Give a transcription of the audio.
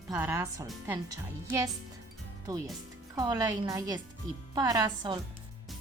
Parasol, tęcza jest. Tu jest kolejna, jest i parasol.